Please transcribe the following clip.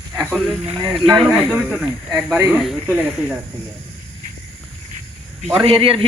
এখন নাই, নাই, একবারেই নাই, ওই চলে গেছে ওই জায়গা থেকে। ওর এরিয়ার।